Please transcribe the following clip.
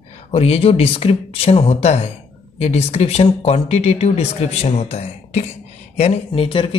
और ये जो डिस्क्रिप्शन होता है ये description quantitative description होता है, ठीक है, यानी नेचर के।